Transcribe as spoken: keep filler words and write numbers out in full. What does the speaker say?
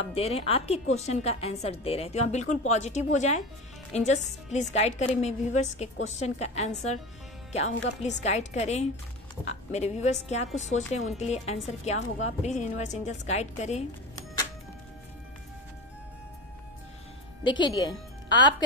दे रहे हैं, आपके क्वेश्चन का आंसर दे रहे हैं। तो यहाँ बिल्कुल पॉजिटिव हो जाए। Angels please guide करें मेरे व्यूवर्स के क्वेश्चन का आंसर क्या होगा, प्लीज गाइड करें। मेरे व्यूवर्स क्या कुछ सोच रहे हैं उनके लिए आंसर क्या होगा, please universe angels guide करें। देखिए डियर, आपके।